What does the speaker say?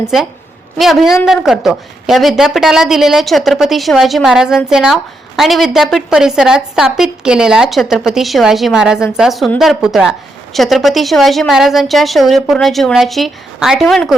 मी अभिनंदन करतो. या विद्यापीठाला दिलेले छत्रपती शिवाजी महाराजांचे नाव आणि विद्यापीठ परिसरात स्थापित केलेला छत्रपती शिवाजी महाराजांचा सुंदर पुतळा छत्रपती शिवाजी महाराजांच्या शौर्यपूर्ण जीवनाची आठवण करून.